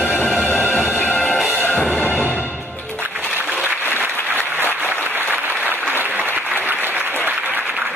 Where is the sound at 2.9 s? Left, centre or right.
Right.